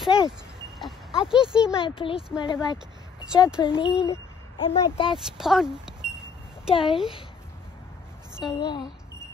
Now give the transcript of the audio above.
Friends, I can see my police motorbike, trampoline, and my dad's pond there. So yeah.